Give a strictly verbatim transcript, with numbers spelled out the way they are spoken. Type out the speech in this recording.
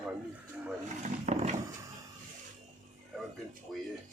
บ่มีกินบ่มี ให้มันเป็นปุ๋ย